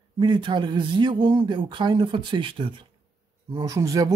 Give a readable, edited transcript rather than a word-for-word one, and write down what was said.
Militarisierung der Ukraine verzichtet. Ja, schon sehr